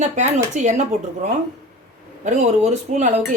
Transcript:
Pan வச்சு எண்ணெய் போட்டிருக்கிறோம். பாருங்க, ஒரு ஸ்பூன் அளவுக்கு.